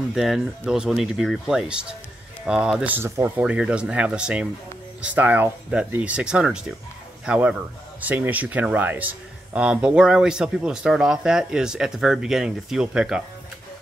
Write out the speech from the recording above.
Then those will need to be replaced. This is a 440 here, doesn't have the same style that the 600s do. However, same issue can arise. But where I always tell people to start off at is at the very beginning, the fuel pickup.